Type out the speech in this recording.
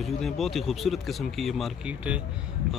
मौजूद हैं। बहुत ही खूबसूरत किस्म की ये मार्केट है।